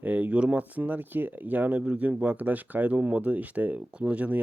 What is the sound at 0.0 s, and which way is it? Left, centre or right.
Speech, centre.